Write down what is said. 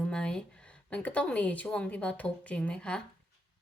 ไหม มันก็ต้องมีช่วงที่ว่าทุกข์จริงไหมคะ?